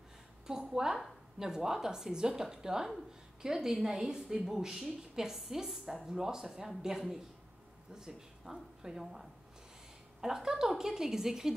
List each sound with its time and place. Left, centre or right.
0.5 s a woman's voice: centre